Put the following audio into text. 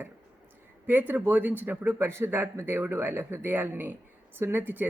పేతురు బోధించినప్పుడు పరిశుద్ధాత్మ దేవుడు వాళ్ళ హృదయాల్ని సున్నతి.